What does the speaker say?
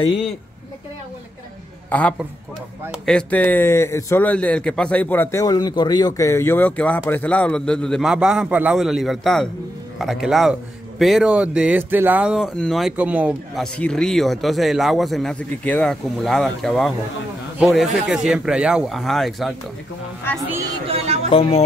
Ahí. Ajá, por solo el que pasa ahí por Ateo, el único río que yo veo que baja para este lado. Los demás bajan para el lado de la Libertad, para aquel lado. Pero de este lado no hay como así ríos, entonces el agua se me hace que queda acumulada aquí abajo. Por eso es que siempre hay agua. Ajá, exacto. Así todo el agua. Como